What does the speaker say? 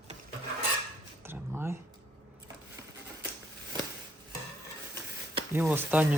Тримай. І в останньому.